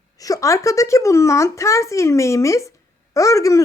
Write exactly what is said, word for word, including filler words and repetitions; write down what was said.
Şu arkadaki bulunan ters ilmeğimiz örgümüz.